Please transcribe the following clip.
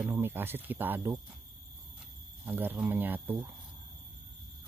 Humic acid kita aduk agar menyatu.